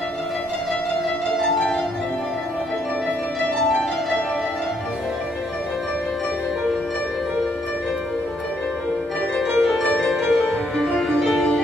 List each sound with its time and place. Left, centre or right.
9.4 s music: centre